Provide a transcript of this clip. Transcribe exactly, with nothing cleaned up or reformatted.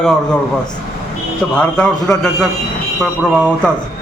जगावर जवळपास. तर भारतावर सुद्धा त्याचा प्र प्रभाव होताच.